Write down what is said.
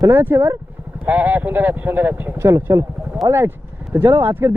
শোনা যাচ্ছে এবার? হ্যাঁ হ্যাঁ, শুনতে পাচ্ছি, শুনতে পাচ্ছি। চলো চলো, অলরাইট। তো চলো আজকের।